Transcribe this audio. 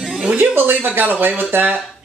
Would you believe I got away with that?